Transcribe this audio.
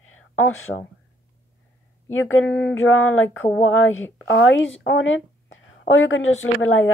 Also, you can draw like kawaii eyes on it, or you can just leave it like